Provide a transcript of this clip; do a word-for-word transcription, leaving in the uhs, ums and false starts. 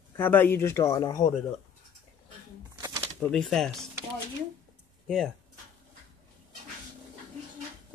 How about you just draw it and I'll hold it up. But be fast. Draw you? Yeah.